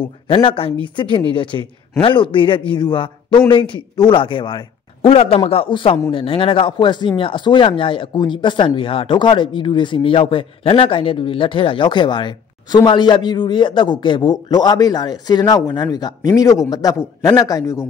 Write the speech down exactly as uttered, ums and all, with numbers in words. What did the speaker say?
လက်နက်ကိုင်ပြီးစစ်ဖြစ်နေတဲ့အချိန်ငတ်လို့သေတဲ့ပြည်သူဟာသုံးသိန်းထိတိုးလာခဲ့ပါတယ်။ကုလသမဂ္ဂဦးဆောင်မှုနဲ့နိုင်ငံတကာအဖွဲ့အစည်းများအစိုးရများရဲ့အကူအညီပိုက်ဆံတွေဟာဒုက္ခသည်ပြည်သူတွေဆီမရောက်ဘဲလက်နက်ကိုင်တဲ့သူတွေလက်ထဲသာရောက်ခဲ့ပါတယ်။ဆိုမာလီယာပြည်သူတွေရဲ့အသက်ကိုကယ်ဖို့လုပ်အားပေးလာတဲ့စေတနာဝန်ထမ်းတွေကမိမိတို့ကိုမသတ်ဖို့လက်နက်ကိုင်တွေကို